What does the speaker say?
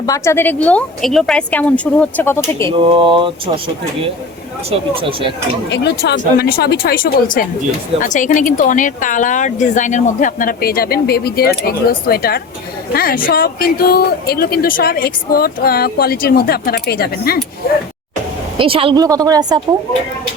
বাচ্চাদের এগুলো এগুলো প্রাইস কেমন শুরু হচ্ছে, কত থেকে? এগুলো 600 থেকে, সবই 600 এক। এগুলো সব মানে সবই 600 বলছেন? আচ্ছা, এখানে কিন্তু অনেক কালার ডিজাইনের মধ্যে আপনারা পেয়ে যাবেন বেবিদের এগুলো সোয়েটার। হ্যাঁ, সব কিন্তু এগুলো কিন্তু সব এক্সপোর্ট কোয়ালিটির মধ্যে আপনারা পেয়ে যাবেন। হ্যাঁ, এই শালগুলো কত করে আছে আপু?